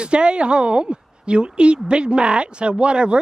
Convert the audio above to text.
Stay home, you eat Big Macs and whatever.